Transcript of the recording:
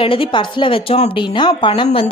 எழுதி பர்ஸில் வச்சோம் அப்படின்னா பணம் வந்து